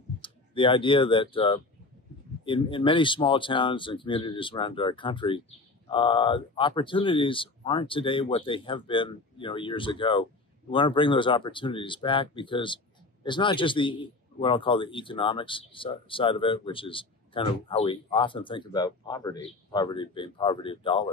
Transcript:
The idea that in many small towns and communities around our country, opportunities aren't today what they have been, years ago. We want to bring those opportunities back because it's not just the what I'll call the economics side of it, which is kind of how we often think about poverty, poverty being poverty of dollars.